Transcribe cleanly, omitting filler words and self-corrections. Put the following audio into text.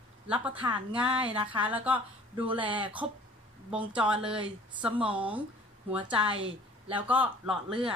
รับประทานง่ายนะคะ แล้วก็ดูแลครบวงจรเลยสมอง หัวใจ แล้วก็หลอดเลือด